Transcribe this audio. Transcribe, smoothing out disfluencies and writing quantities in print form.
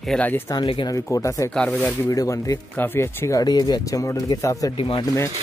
है राजस्थान, लेकिन अभी कोटा से कार बाजार की वीडियो बन रही है। काफ़ी अच्छी गाड़ी है, भी अच्छे मॉडल के हिसाब से डिमांड में।